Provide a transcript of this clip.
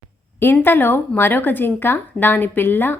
ఇంతలో మరొక జింక దాని పిల్ల.